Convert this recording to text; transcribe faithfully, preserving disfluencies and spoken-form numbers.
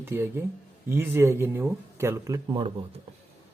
ರೀತಿಯಾಗಿ ಈಸಿಯಾಗಿ ನೀವು ಕ್ಯಾಲ್ಕುಲೇಟ್ ಮಾಡಬಹುದು.